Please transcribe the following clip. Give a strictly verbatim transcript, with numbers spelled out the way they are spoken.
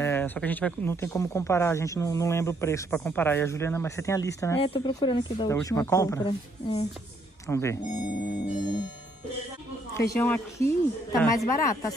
É, só que a gente vai, não tem como comparar, a gente não, não lembra o preço pra comparar. E a Juliana, mas você tem a lista, né? É, tô procurando aqui da, da última, última compra. compra. É. Vamos ver. É... Feijão aqui tá ah. mais barato, tá?